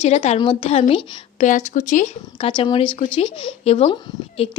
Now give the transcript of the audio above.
তার মধ্যে আমি পেঁয়াজ কুচি, কাঁচামরিচ কুচি এবং একটি